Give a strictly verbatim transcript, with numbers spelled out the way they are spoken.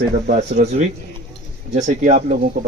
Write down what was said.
सैयद अब्बास रज़वी। जैसे कि आप लोगों को।